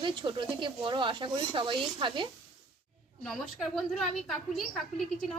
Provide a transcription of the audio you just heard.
ছোট থেকে বড় আশা করি সবাই খাবে। নমস্কার বন্ধুরা, আমি কাকুলি, কাকুলি কিচেন।